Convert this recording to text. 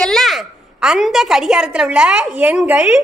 அந்த கடிகாரத்தில் உள்ள எண்கள்.